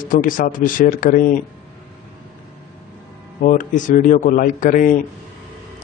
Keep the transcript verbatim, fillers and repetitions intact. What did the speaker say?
दोस्तों के साथ भी शेयर करें और इस वीडियो को लाइक करें।